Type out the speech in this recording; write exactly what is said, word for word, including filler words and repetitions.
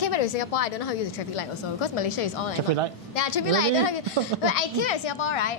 Came back to Singapore, I don't know how to use the traffic light also because Malaysia is all like not- Traffic light? Yeah, traffic light. I don't know how to, when I came back to Singapore, right?